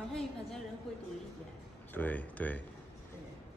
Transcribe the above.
晚上一般人会多一点。对对。对。